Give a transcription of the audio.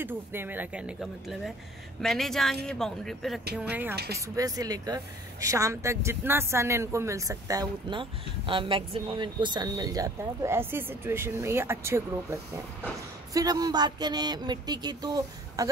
धूप दें, मेरा कहने का मतलब है। मैंने जहाँ ये बाउंड्री पे रखे हुए हैं, यहाँ पे सुबह से लेकर शाम तक जितना सन इनको मिल सकता है उतना मैक्सिमम इनको सन मिल जाता है। तो ऐसी सिचुएशन में ये अच्छे ग्रो करते हैं। फिर हम बात करें मिट्टी की, तो अगर